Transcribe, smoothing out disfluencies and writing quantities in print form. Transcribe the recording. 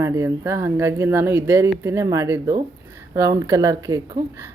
ಮಾಡಿ ಅಂತ. ಹಾಗಾಗಿ ನಾನು ಇದೇ ರೀತಿಯೇ ಮಾಡಿದ್ದು round colour cake.